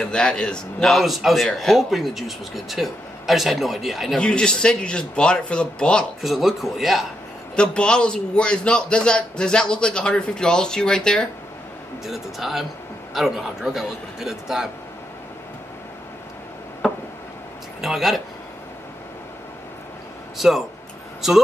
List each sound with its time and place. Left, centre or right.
0.0 s a man's voice: centre
0.9 s speech: centre
4.2 s a man's voice: centre
6.2 s speech: centre
7.5 s a man's voice: centre
12.0 s speech: centre
16.8 s a sound: centre
17.8 s speech: centre
20.3 s speech: centre